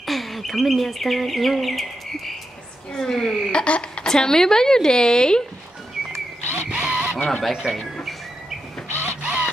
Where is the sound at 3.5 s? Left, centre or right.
Left.